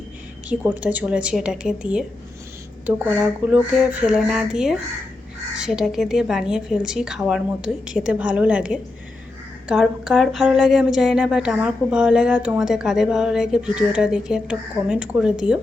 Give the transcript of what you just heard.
কি করতে চলেছি এটাকে দিয়ে। তো কলাগুলোকে ফেলে না দিয়ে সেটাকে দিয়ে বানিয়ে ফেলছি খাওয়ার মতোই, খেতে ভালো লাগে। কার কার ভালো লাগে আমি জানি না, বাট আমার খুব ভালো লাগে। আর তোমাদের কাদের ভালো লাগে ভিডিওটা দেখে একটা কমেন্ট করে দিও।